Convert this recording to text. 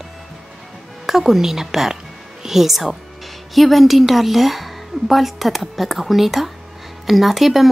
ከጎኔ ነበር ይሄ ሰው። ይህ በእንዲህ እንዳለ ባልተጠበቀ ሁኔታ እናቴ።